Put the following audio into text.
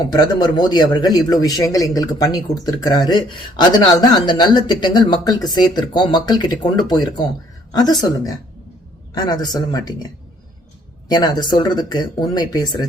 பிரதமர் மோடி அவர்கள் இவ்வளோ விஷயங்கள் எங்களுக்கு பண்ணி கொடுத்துருக்கிறாரு, அதனால்தான் அந்த நல்ல திட்டங்கள் மக்களுக்கு சேர்த்திருக்கோம், மக்கள்கிட்ட கொண்டு போயிருக்கோம், அதை சொல்லுங்க. ஆனா அதை சொல்ல மாட்டீங்க. ஏன்னா அதை சொல்றதுக்கு உண்மை பேசுற.